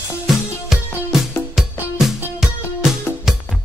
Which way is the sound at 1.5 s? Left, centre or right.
Centre.